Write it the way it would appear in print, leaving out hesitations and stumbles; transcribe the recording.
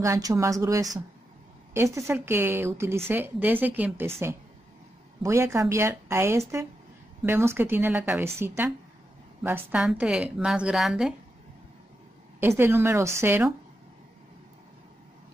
Gancho más grueso. Este es el que utilicé desde que empecé. Voy a cambiar a este. Vemos que tiene la cabecita bastante más grande. Es del número 0.